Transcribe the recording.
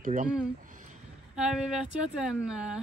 Program? Vi vet jo at det er en